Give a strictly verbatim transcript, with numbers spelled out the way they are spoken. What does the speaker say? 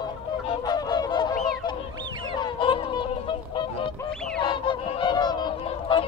(no speech)